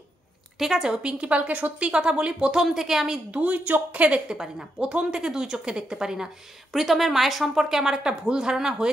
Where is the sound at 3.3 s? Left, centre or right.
Right.